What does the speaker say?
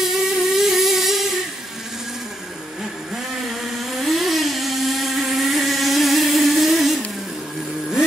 (no speech)